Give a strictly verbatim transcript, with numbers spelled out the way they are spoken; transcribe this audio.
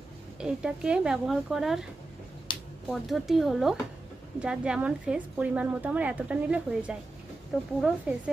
এটাকে ব্যবহার করার পদ্ধতি হলো, যার যেমন ফেস পরিমাণ মতো, আমার এতটা নিলে হয়ে যায়। তো পুরো ফেসে।